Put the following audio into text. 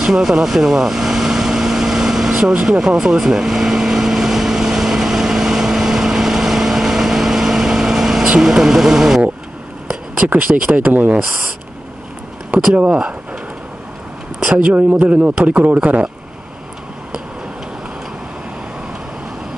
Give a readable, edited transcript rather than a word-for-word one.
しまうかなっていうのが正直な感想ですね。新型ミタボの方をチェックしていきたいと思います。こちらは最上位モデルのトリコロールカラー。